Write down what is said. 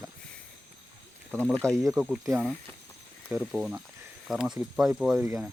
അപ്പോൾ നമ്മൾ കൈയൊക്കെ കുത്തിയാണ് കയറി പോകുന്നത്, കാരണം സ്ലിപ്പായി പോകാതിരിക്കാനേ.